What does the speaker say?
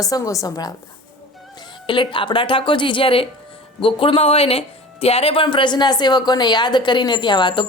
પ્રસંગો સંભળાવતા. એટલે આપણા ઠાકોરજી જ્યારે ગોકુળમાં હોય ને ત્યારે પણ પ્રજના સેવકોને યાદ કરીને ત્યાં વાતો.